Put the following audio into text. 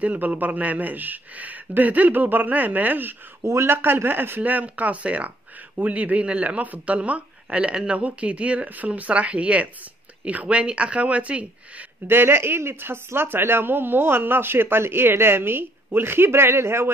بالبرنامج، بهدل بالبرنامج ولا قلبها أفلام قاصرة، واللي بين العمى في الظلمة على انه كيدير في المسرحيات. اخواني اخواتي، دلائل اللي تحصلت على مومو الناشط الإعلامي والخبرة على الهواء.